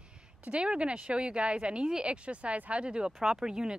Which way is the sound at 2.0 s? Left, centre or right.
Right.